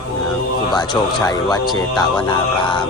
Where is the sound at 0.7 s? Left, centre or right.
Centre.